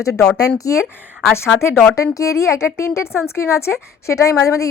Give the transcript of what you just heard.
হচ্ছে dot and কিয়ের, আর সাথে dot and কিয়েরই একটা টিন্টেড সানস্ক্রিন আছে, সেটা আমি মাঝে মাঝে।